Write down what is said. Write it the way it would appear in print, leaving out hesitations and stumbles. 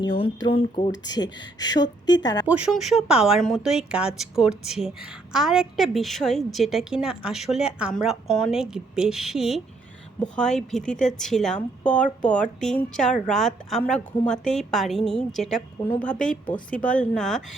নিয়ন্ত্রণ করছে। সত্যি তারা প্রশংসা পাওয়ার মতোই কাজ করছে। আর একটা বিষয় যেটা কিনা আসলে আমরা অনেক বেশি ভয় ভীতিতে ছিলাম, পর পর 3-4 রাত আমরা ঘুমাতেই পারিনি, যেটা কোনোভাবেই পসিবল না।